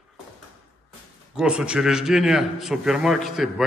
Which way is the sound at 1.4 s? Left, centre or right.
Centre.